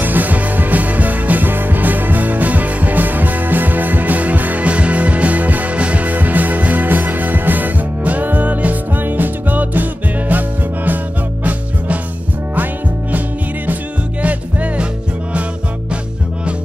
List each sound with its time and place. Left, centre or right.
0.0 s music: right
14.2 s music: right